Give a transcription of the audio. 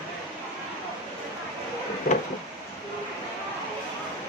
(no speech)